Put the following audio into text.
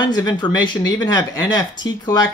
Tons of information. They even have NFT collection.